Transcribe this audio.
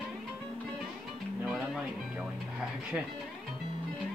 You know what, I'm not even going back.